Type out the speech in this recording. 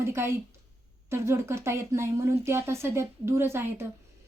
काही तडजोड करता येत नाही, म्हणून ते आता सध्या दूरच आहेत.